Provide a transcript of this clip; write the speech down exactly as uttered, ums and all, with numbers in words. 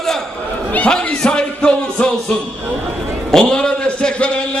Hangi sahipte olursa olsun onlara destek verenler.